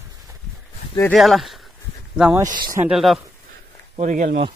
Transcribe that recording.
তো এটা এলা জামাই স্যান্ডেলটা পরে গেল।